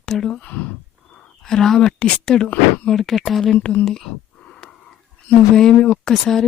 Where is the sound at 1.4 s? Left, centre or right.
Centre.